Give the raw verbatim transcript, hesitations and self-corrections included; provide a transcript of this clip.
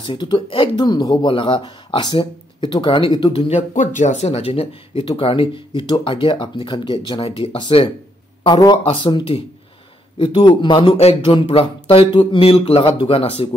এইটোতো একদম নহ'ব লগা আছে। এইটো কাৰণে এইটো দুনিয়া ক'ত যে আছে নাজানে। এইটো কাৰণে এইটো আগে আপুনি খানকে জনাই দি আছে। আৰু আসামটি এইটো মানুহ একজন পৰা তাইতো মিল্ক লগা দোকান আছে।